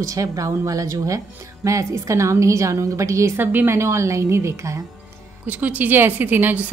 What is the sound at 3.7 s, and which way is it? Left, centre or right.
Speech, right.